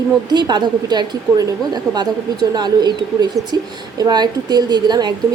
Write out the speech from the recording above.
মধ্যেই বাঁধাকপিটা আর কি করে নেবো। দেখো বাঁধাকপির জন্য আলু এইটুকু রেখেছি। এবার একটু তেল দিয়ে দিলাম, একদমই।